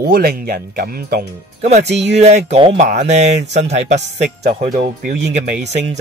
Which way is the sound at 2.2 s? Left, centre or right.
Right.